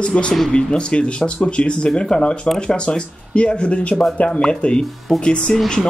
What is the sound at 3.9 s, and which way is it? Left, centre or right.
Speech, centre.